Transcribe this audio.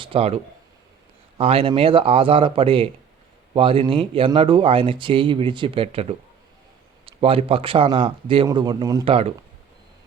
ఆయన మీద ఆధారపడే వారిని ఎన్నడూ ఆయన చేయి విడిచిపెట్టడు. వారి పక్షాన దేవుడు ఉంటాడు.